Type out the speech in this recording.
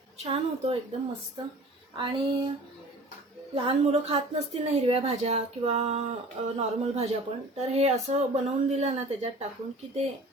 छान होतो एकदम मस्त. आणि लहान मुलं खात नसतील ना हिरव्या भाज्या किंवा नॉर्मल भाज्या पण, तर हे असं बनवून दिलं ना त्याच्यात टाकून की ते.